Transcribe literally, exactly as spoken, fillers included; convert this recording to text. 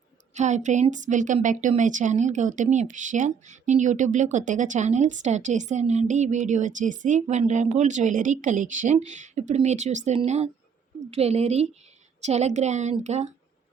Hi friends, welcome back to my channel Gautami Official. నేను యూట్యూబ్లో కొత్తగా ఛానల్ start చేశానండి. ఈ వీడియో వచ్చేసి one gram gold jewellery collection. ఇప్పుడు మీరు చూస్తున్న జ్యువెలరీ చాలా గ్రాండ్గా.